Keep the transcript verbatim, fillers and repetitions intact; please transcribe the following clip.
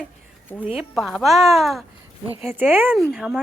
ওরে বাবা, দেখেছেন আমার।